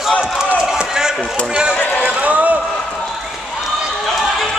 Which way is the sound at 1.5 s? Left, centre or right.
Centre.